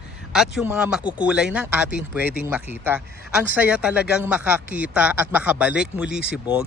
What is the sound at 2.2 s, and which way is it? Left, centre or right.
Speech, left.